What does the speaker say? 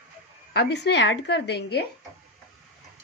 अब इसमें ऐड कर देंगे।